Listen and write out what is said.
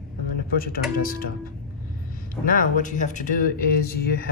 I'm going to put it on desktop. Now what you have to do is you